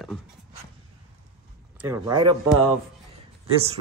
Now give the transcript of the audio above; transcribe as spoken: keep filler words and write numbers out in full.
They're right above this.